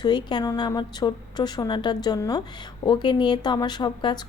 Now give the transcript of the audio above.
কেননা আমার ছোট্ট সোনাটার জন্য, ওকে নিয়ে তো আমার সব কাজ।